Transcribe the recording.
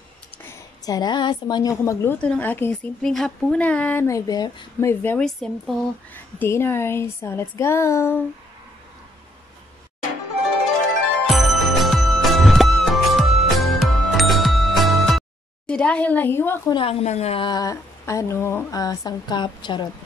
Tara, samahan niyo ako magluto ng aking simpleng hapunan. My very simple dinner. So, let's go! So, dahil nahiwa ko na ang mga sangkap, charot.